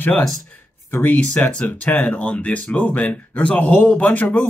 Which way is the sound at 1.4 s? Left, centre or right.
Left.